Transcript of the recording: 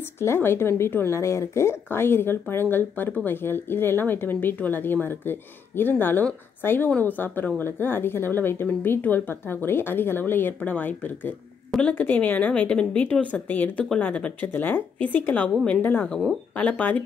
ஈஸ்டில் vitamin B12 நிறைய இருக்குது. காய்கறிகள், பழங்கள், பருப்பு வகைகள் இதில் எல்லாம் வைட்டமின் B12 அதிகமாக இருக்குது. இருந்தாலும் சைவ உணவு சாப்பிட்றவங்களுக்கு அதிக அளவில் வைட்டமின் B12 பற்றாக்குறை அதிக அளவில் ஏற்பட வாய்ப்பு இருக்குது. உடலுக்கு தேவையான வைட்டமின் B12 சத்தை எடுத்துக்கொள்ளாத பட்சத்தில் ஃபிசிக்கலாகவும் மென்டலாகவும் பல பாதிப்பு.